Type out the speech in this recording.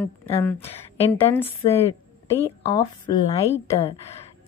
Intensity of light.